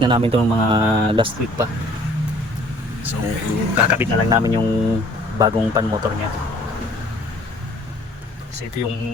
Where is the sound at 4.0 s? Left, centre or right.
Centre.